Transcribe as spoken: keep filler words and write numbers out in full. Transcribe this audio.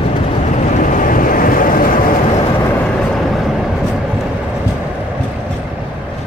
(no speech)